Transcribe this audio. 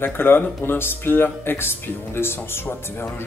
La colonne, on inspire, expire. On descend soit vers le